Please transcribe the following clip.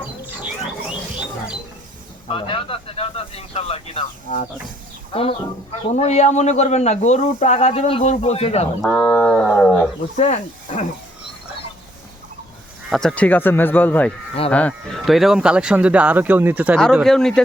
আচ্ছা, কোনো ইয়া মনে করবেন না, গরু টাকা দেবেন, গরু পৌঁছে যাবে, বুঝছেন? আচ্ছা ঠিক আছে মেজবাউল ভাই। হ্যাঁ। হ্যাঁ, তো এরকম কালেকশন যদি আরো কেউ নিতে চায় দিতে আরো কেউ নিতে।